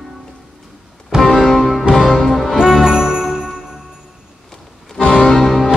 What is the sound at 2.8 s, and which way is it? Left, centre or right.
Music, right.